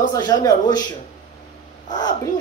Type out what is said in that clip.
Jaime Arôxa. Ah, abriu.